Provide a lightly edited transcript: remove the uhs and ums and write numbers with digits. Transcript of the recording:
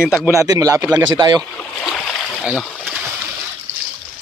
Yung takbo natin, malapit lang kasi tayo. Ano?